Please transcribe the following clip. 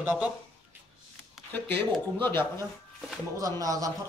Cao cấp. Thiết kế bộ khung rất đẹp nhá. Mẫu gian thoát.